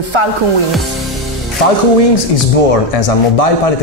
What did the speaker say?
Falconwings. Falconwings is born as a mobile pilot.